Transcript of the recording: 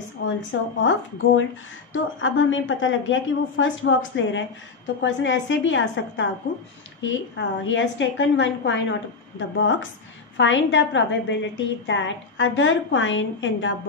Also of gold. तो अब हमें पता लग गया कि वो फर्स्ट बॉक्स ले रहा है, तो क्वेश्चन ऐसे भी आ सकता है आपको, he has taken one coin out of the box, find the probability that other coin in the